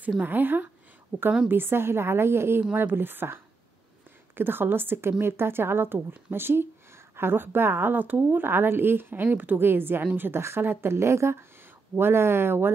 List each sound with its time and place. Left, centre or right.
0.2 s a woman's voice: right
2.7 s a woman's voice: right
4.4 s a woman's voice: right
12.0 s a woman's voice: right